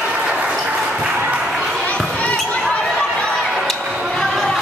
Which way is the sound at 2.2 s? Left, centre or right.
Left.